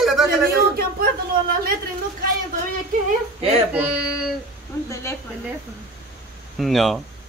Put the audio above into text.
Le digo que han puesto las letras y no callan todavía. ¿Qué es? ¿Qué es, po? Un teléfono. Teléfono. No.